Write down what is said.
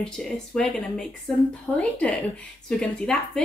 Notice we're going to make some Playdough. So we're going to do that first.